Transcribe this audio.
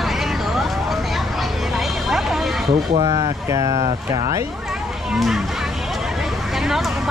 Khổ qua cà cải.